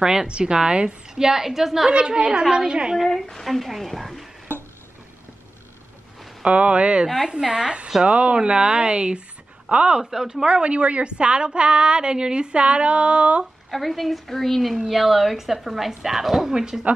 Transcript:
France, you guys. Yeah, it does not have the Italian flag. Let me try it on. Let me try it on. I'm trying it on. Oh, it is. Now I can match. So nice. Oh, so tomorrow when you wear your saddle pad and your new saddle. Everything's green and yellow except for my saddle, which is